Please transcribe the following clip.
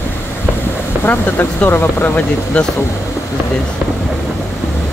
Правда, так здорово проводить досуг здесь.